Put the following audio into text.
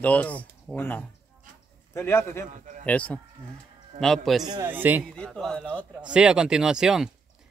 2, 1. Se le hace siempre. Eso. No, pues sí. Sí, a continuación.